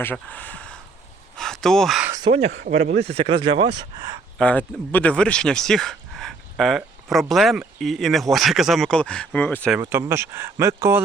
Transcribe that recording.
То сонях верболистець якраз для вас буде вирішення всіх проблем і негод. Як казав Микола, ось цей, тому ж Микола.